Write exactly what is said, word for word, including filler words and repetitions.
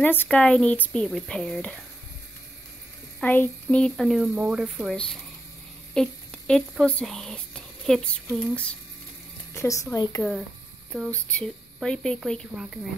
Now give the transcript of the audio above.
This guy needs to be repaired. I need a new motor for his. It it supposed to hip swings, just like uh those two, Buddy Big Lake and Rocket Ram.